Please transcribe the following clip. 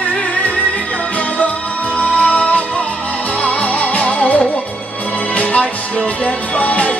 Another bow, I'd still get by.